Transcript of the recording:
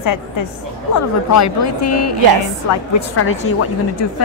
Said there's a lot of replayability. Yes. And like which strategy, what you're going to do.